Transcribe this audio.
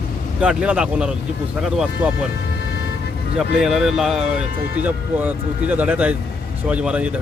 गाडलेला दाखवणार आहोत, जी पुस्तकात वाचतो आपण, जे आपले येणारे चौथीच्या धड्यात आहेत शिवाजी महाराजांचे.